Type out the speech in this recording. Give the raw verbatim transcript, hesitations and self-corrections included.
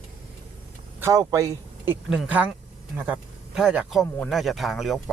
เข้าไปอีกหนึ่งครั้งนะครับ ถ้าจากข้อมูลน่าจะทางเลี้ยวขวา